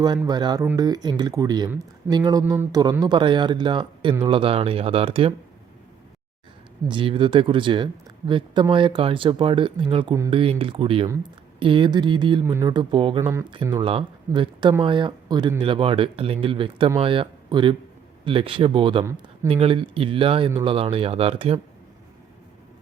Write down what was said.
വരാറുണ്ട് എങ്കിൽ കൂടിയും നിങ്ങളൊന്നും തുറന്നു പറയാറില്ല എന്നുള്ളതാണ് യാഥാർത്ഥ്യം. ജീവിതത്തെക്കുറിച്ച് വ്യക്തമായ കാഴ്ചപ്പാട് നിങ്ങൾക്കുണ്ട് എങ്കിൽ കൂടിയും ഏതു രീതിയിൽ മുന്നോട്ട് പോകണം എന്നുള്ള വ്യക്തമായ ഒരു നിലപാട് അല്ലെങ്കിൽ വ്യക്തമായ ഒരു ലക്ഷ്യബോധം നിങ്ങളിൽ ഇല്ല എന്നുള്ളതാണ് യാഥാർത്ഥ്യം.